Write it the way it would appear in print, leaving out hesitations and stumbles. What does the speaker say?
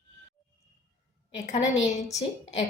এখানে নিয়ে নিচ্ছি 1